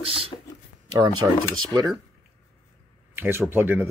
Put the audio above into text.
Or I'm sorry, to the splitter. I guess we're plugged into the